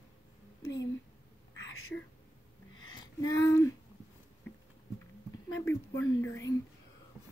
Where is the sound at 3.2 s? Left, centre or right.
Centre.